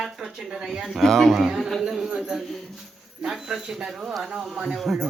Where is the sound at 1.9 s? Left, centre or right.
Centre.